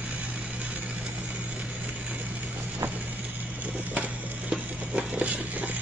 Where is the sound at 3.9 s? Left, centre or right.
Centre.